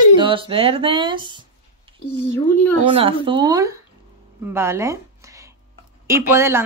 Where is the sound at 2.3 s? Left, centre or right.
Centre.